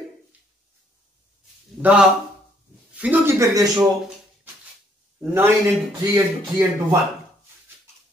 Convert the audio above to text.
The phenotypic ratio 9 into 3 into 3 into 1.